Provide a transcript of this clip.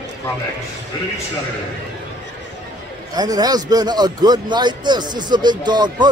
From Xfinity Center. And it has been a good night. This is the Big Dog.